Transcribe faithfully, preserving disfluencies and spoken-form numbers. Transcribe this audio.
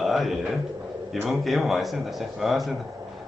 예. 이번 게임은 망했습니다. 진짜 망했습니다.